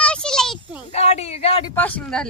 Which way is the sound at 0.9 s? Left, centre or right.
Left.